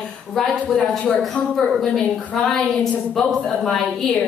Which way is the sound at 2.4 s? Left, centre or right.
Centre.